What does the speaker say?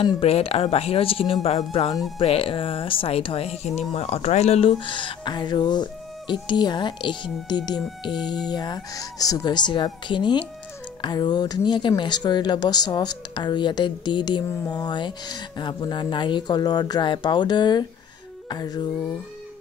Bread আৰু বাহিৰৰ যিখিনি ব্ৰাউন ছাইড হয়, সেইখিনি মই আঁতৰাই ল'লোঁ। আৰু এতিয়া এইখিনি দি দিম এইয়া চুগাৰ চিৰাপখিনি আৰু ধুনীয়াকৈ মেছ কৰি ল'ব ছফ্ট। আৰু ইয়াতে দি দিম মই আপোনাৰ নাৰিকলৰ ড্ৰাই পাউডাৰ আৰু।